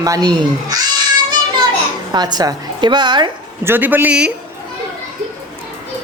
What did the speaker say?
মানি। আচ্ছা, এবার যদি বলি।